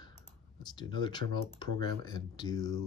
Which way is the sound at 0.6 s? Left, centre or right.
Centre.